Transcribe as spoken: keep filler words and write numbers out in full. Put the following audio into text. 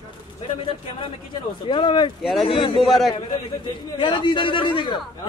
Madam इधर camera में कीजिए ना वो सब। कियारा जी ईद मुबारक। कियारा जी इधर इधर नहीं देख रहा।